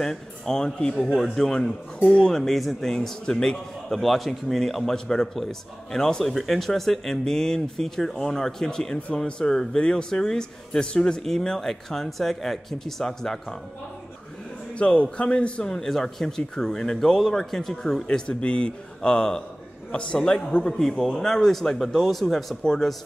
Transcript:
On people who are doing cool and amazing things to make the blockchain community a much better place. And also, if you're interested in being featured on our Kimchi Influencer video series, just shoot us an email at contact@kimchisocks.com. So coming soon is our Kimchi Crew, and the goal of our Kimchi Crew is to be a select group of people, not really select, but those who have supported us.